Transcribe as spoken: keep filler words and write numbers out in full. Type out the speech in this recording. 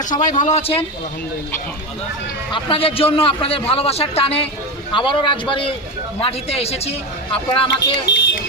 সবাই ভালো আছেন? আপনাদের জন্য, আপনাদের ভালোবাসার টানে আবারও রাজবাড়ি মাটিতে এসেছি। আপনারা আমাকে।